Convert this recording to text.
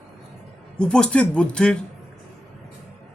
উপস্থিত বুদ্ধির।